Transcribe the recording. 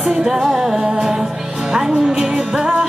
I can get by.